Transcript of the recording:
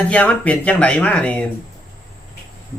เที่ยมันเป็นจั่งใดมานี่